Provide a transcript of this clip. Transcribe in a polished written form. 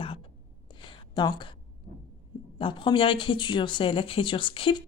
Donc, la première écriture, c'est l'écriture script.